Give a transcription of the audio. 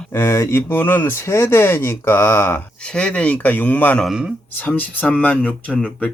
이분은 세대니까 6만원, 33만 6,600.